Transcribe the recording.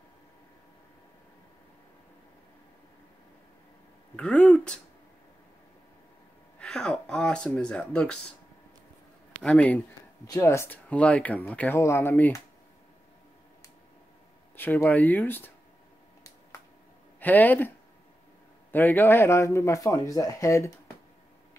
Groot! How awesome is that? Looks, I mean, just like him. Okay, hold on. Let me show you what I used. Head. There you go. Head. I have to move my phone. Use that head.